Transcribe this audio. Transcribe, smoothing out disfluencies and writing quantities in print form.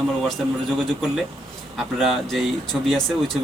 নম্বর WhatsApp নম্বরে যোগাযোগ করলে আপনারা যেই ছবি আছে ওই ছবি।